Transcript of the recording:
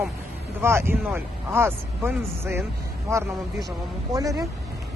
2.0 газ, бензин в гарному біжевому кольорі.